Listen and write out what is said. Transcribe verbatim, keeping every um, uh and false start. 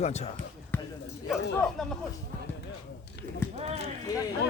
안 차.